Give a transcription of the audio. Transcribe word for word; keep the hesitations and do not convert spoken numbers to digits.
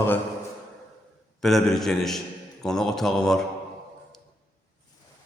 Belə bir geniş qonaq otağı var.